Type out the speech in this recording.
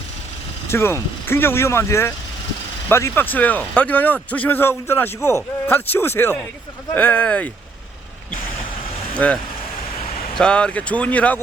지금 굉장히 위험한데 맞아, 이 박스예요. 하지만요, 조심해서 운전하시고 가서 치우세요. 네, 알겠어요. 감사합니다. 예. 네. 자, 이렇게 좋은 일 하고.